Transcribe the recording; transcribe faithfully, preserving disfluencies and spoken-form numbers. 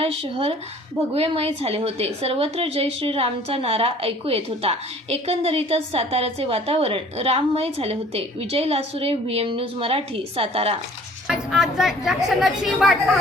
शहर भगवेमय झाले होते. सर्वत्र जय श्रीरामचा नारा ऐकू येत होता. एकंदरीतच साताराचे वातावरण राममय झाले होते. विजय Lasure, V M news Marathi, Satara. आज आज ज्या- ज्या क्षणाची वाट.